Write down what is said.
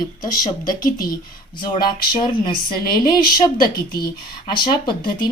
युक्त शब्द किती, जोडाक्षर नसलेले शब्द किती, अशा पद्धतीने.